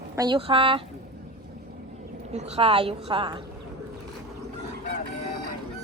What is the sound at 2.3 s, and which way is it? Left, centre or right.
A woman's voice, right.